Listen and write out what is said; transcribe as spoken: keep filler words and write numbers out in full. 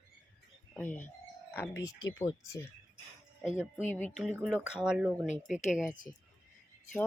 ওই আর বৃষ্টি পড়ছে। এই যে পুঁই বিটুলিগুলো খাওয়ার লোক নেই, পেকে গেছে সব।